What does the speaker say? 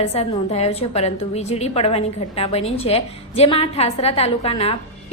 વરસાદ નોંધાયો છે, પરંતુ વીજળી પડવાની ઘટના બની છે, જેમાં ઠાસરા તાલુકાના